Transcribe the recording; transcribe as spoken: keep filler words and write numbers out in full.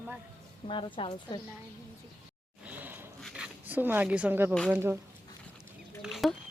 મારો ચાલશે. શું માગ્યું શંકર ભગવાન? જો.